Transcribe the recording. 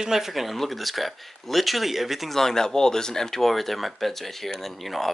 Here's my freaking room. Look at this crap. Literally everything's along that wall. There's an empty wall right there. My bed's right here, and then, you know,